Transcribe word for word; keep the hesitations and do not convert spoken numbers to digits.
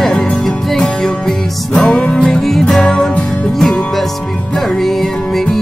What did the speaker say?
And if you think you'll be slowing me down, then you best be burying me.